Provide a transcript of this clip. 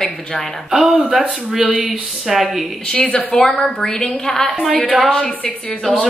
Big vagina. Oh, that's really saggy. She's a former breeding cat. My dog. She's 6 years old.